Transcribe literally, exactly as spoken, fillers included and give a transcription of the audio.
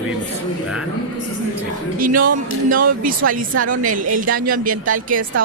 Tuvimos, ¿verdad? Sí. Y no, no visualizaron el, el daño ambiental que esta